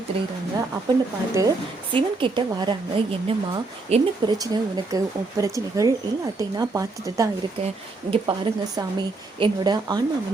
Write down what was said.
தெரியுறாங்க. அப்படின்னு பார்த்து சிவன் கிட்ட வராங்க. என்னம்மா என்ன பிரச்சனை உனக்கு? உன் பிரச்சனைகள் எல்லாத்தையும் நான் பார்த்துட்டு தான் இருக்கேன். இங்கே பாருங்க சாமி, என்னோட ஆன்மா.